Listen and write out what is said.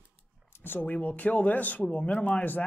So we will kill this, we will minimize that.